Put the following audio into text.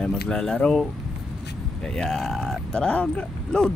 Maglalaro. Kaya tara, load.